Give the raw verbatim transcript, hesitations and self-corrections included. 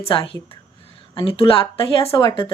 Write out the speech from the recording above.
आहेत. आणि तुला आत्ताही असं वाटत.